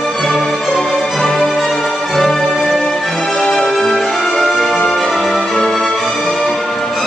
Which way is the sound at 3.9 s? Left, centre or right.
Centre.